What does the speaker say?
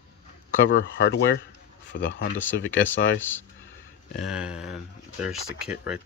Cover hardware for the Honda Civic SIs, and there's the kit right